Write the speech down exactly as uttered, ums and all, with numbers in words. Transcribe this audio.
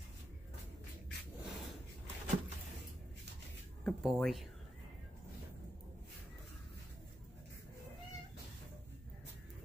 Good boy.